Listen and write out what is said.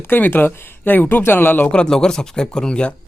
शेतकरी मित्र या यूट्यूब चॅनलला लवकरात लवकर सबस्क्राईब करून घ्या.